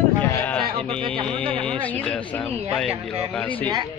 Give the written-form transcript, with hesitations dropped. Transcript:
Ya, ini sudah sampai di lokasi.